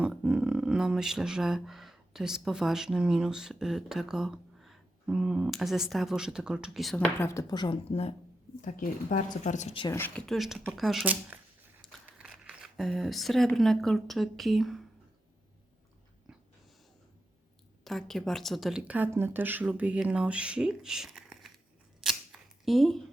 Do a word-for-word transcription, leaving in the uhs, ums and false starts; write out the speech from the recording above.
No myślę, że to jest poważny minus tego zestawu, że te kolczyki są naprawdę porządne, takie bardzo, bardzo ciężkie. Tu jeszcze pokażę srebrne kolczyki. Takie bardzo delikatne, też lubię je nosić. I